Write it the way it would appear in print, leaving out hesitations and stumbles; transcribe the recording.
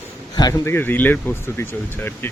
এখন থেকে রিলের প্রস্তুতি চলছে আর কি।